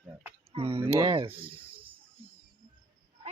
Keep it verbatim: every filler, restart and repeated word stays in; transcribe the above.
Yes.